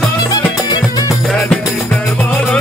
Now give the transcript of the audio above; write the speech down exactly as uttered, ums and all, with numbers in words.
Derdimin dermanı.